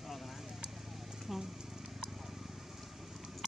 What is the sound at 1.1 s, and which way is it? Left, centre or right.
Horse, centre.